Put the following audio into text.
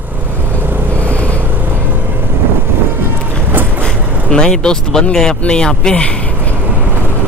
नए दोस्त बन गए अपने यहाँ पे।